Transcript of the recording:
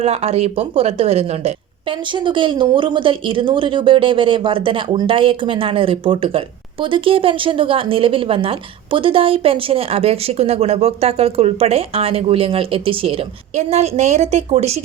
അറിയിപ്പും പുറത്തുവരുന്നുണ്ട്. Pension തുകയിൽ 100 മുതൽ 200 രൂപയുടെ വരെ വർധന ഉണ്ടായേക്കുമെന്നാണ് റിപ്പോർട്ടുകൾ. പുതുക്കിയ പെൻഷൻ തുക നിലവിൽ വന്നാൽ പുതുതായി പെൻഷന് അപേക്ഷിക്കുന്ന ഗുണഭോക്താക്കൾക്കുൾപ്പെടെ ആനുകൂല്യങ്ങൾ എത്തിച്ചേരും. എന്നാൽ നേരത്തെ കുടിശ്ശിക.